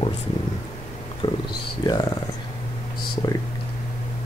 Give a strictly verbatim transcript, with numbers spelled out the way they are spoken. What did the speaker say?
Morphine, because yeah, it's like.